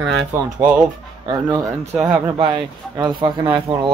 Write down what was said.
iPhone 12, or no, instead of having to buy another fucking iPhone.